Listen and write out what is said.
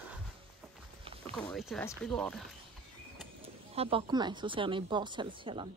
Då kommer vi till Väsby gård. Här bakom mig så ser ni Bashällskällan.